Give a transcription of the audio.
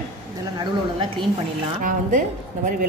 இதெல்லாம் நடுவில் உள்ளதெல்லாம் க்ளீன் பண்ணிடலாம். நான் வந்து இந்த மாதிரி.